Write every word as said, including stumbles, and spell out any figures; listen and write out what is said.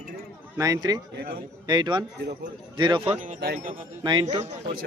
Nine three eight one zero four nine two.